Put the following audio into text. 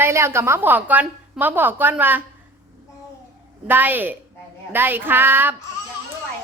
ได้แล้วก็มาบอกก่อน มาบอกก่อนว่า ได้ ได้ครับ ยังมือไหว